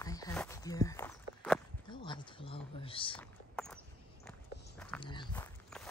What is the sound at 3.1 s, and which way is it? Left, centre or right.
Walk, centre.